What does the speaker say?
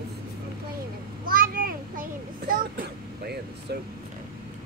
And playing the water and playing the soap. Playing the soap.